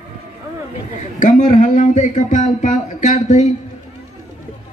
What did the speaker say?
कमर हल्लाउँदै कपाल काट्दै।